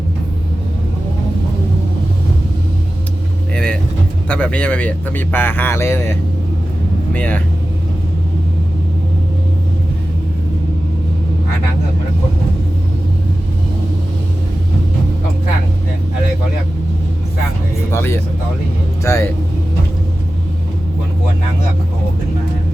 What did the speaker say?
นี่ถ้าแบบนี้ใช่ไหมพี่ ถ้ามีปลาฮาเลยเนี่ย หานางเงือกมาแล้วคน ต้องสร้างอะไรเขาเรียก สร้าง Story สตอรี่ ใช่ ควรนางเงือกโผล่ขึ้นมา